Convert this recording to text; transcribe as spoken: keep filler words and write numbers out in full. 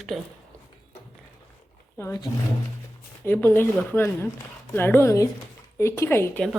आहे. हे पण गाईस भरपूर आणले लाडू. गाईस, एक ही काही.